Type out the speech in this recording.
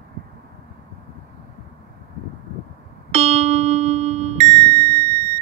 (no speech)